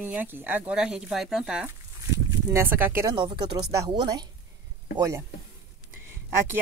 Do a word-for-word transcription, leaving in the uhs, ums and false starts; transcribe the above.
Aqui. Agora a gente vai plantar nessa caqueira nova que eu trouxe da rua, né? Olha, aqui.